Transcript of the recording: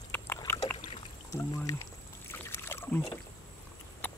Kuman.